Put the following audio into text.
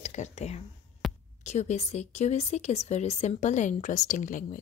करते हैं। QBasic is very simple and interesting language.